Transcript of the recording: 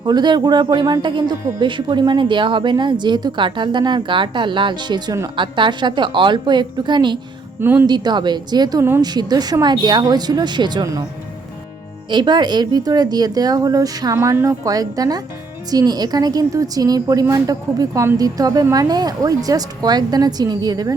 হলুদের গুঁড়োর পরিমাণটা কিন্তু খুব বেশি পরিমাণে দেওয়া হবে না, যেহেতু কাঁঠাল দানার গাটা লাল সেজন্য। আর তার সাথে অল্প একটুখানি নুন দিতে হবে, যেহেতু নুন সিদ্ধর সময় দেওয়া হয়েছিল সেজন্য। এইবার এর ভিতরে দিয়ে দেওয়া হলো সামান্য কয়েক দানা চিনি। এখানে কিন্তু চিনির পরিমাণটা খুবই কম দিতে হবে, মানে ওই জাস্ট কয়েক দানা চিনি দিয়ে দেবেন।